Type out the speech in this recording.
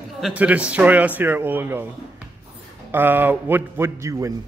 To destroy us here at Wollongong. Would you win?